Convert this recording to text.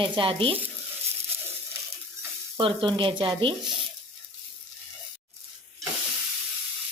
घ्यायच्या आधी, परतून घ्यायच्या आधी.